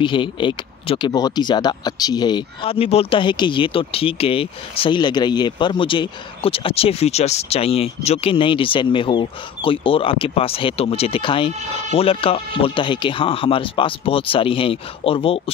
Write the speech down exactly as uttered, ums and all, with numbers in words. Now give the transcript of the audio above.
है एक जो कि बहुत ही ज़्यादा अच्छी है। आदमी बोलता है कि ये तो ठीक है, सही लग रही है, पर मुझे कुछ अच्छे फीचर्स चाहिए जो कि नई डिज़ाइन में हो, कोई और आपके पास है तो मुझे दिखाएं। वो लड़का बोलता है कि हाँ, हमारे पास बहुत सारी हैं और वो।